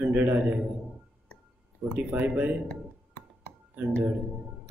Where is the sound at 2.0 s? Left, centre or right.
Right.